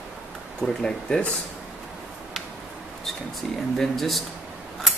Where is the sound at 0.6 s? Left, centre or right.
Centre.